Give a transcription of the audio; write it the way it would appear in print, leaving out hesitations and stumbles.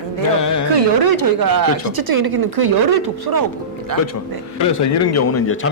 아닌데요. 네. 그 열을 저희가 그렇죠. 기체증 일으키는 그 열을 독소라고 봅니다. 그렇죠. 네. 그래서 이런 경우는 이제